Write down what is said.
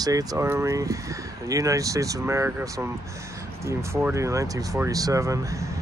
States Army, the United States of America from 1940 to 1947.